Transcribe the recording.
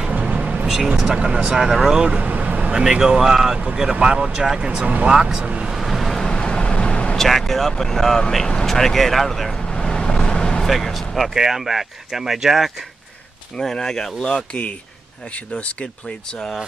Machine stuck on the side of the road. Let me go get a bottle jack and some blocks and jack it up and try to get it out of there. Figures. Okay, I'm back. Got my jack. Man, I got lucky. Actually, those skid plates.